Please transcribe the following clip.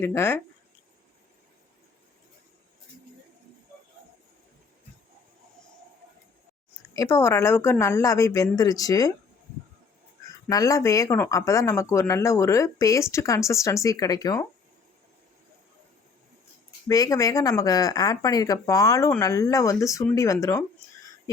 இருங்க. இப்போ ஓரளவுக்கு நல்லாவே வெந்துருச்சு. நல்லா வேகணும். அப்போ தான் நமக்கு ஒரு நல்ல ஒரு பேஸ்ட்டு கன்சிஸ்டன்சி கிடைக்கும். வேக வேக நமக்கு ஆட் பண்ணியிருக்க பாலும் நல்லா வந்து சுண்டி வந்துடும்.